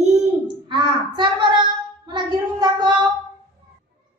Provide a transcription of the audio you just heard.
हा, चल बरं, मला गिरून दाखव.